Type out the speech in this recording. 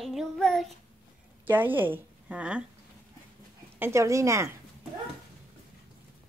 Chơi gì hả? Angelina.